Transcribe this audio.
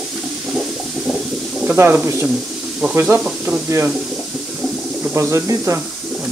Когда, допустим, плохой запах в трубе, труба забита,